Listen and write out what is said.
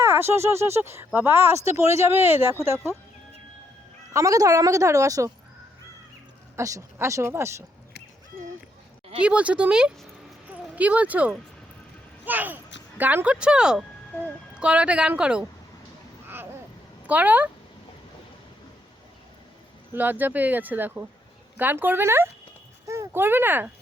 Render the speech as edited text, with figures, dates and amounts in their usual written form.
আসো আসো আসো আসো বাবা, আসতে পড়ে যাবে। দেখো দেখো, আমাকে ধরো, আমাকে ধরো, আসো আসো আসো বাবা আসো। কি বলছো তুমি? কি বলছো? গান করছো? করো, একটা গান করো, করো। লজ্জা পেয়ে গেছে দেখো। গান করবে না? করবে না?